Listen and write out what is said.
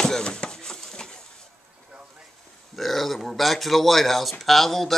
7. There, we're back to the White House. Pavel.